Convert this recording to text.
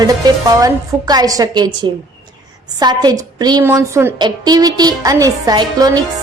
ઝડપે પવન ફૂંકાઈ શકે છે. સાથે જ pre monsoon activity અને સાયક્લોનિક.